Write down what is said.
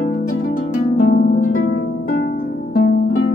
(no speech)